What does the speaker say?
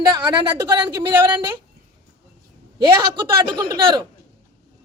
నన్ను అడ్డుకోవడానికి మీరెవరండి? ఏ హక్కుతో అడ్డుకుంటున్నారు?